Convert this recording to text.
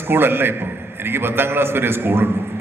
സ്കൂളല്ല ഇപ്പോൾ. എനിക്ക് 10ാം ക്ലാസ് വരെ സ്കൂളുള്ളൂ.